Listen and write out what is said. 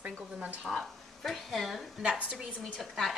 Sprinkle them on top for him. And that's the reason we took that.